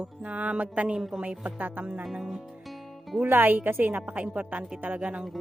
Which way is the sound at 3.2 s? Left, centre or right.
Right.